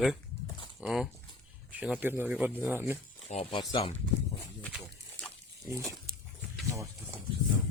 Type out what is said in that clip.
O, się napierdolił ordynarnie. O, patrz tam. Chodź, idziemy tu. Idź. Zobacz, tu są krzesełka.